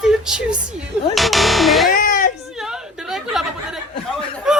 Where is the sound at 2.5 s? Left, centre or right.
Centre.